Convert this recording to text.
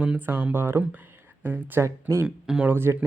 സാമ്പാറും ചട്നിയും മുളക് ചട്നി.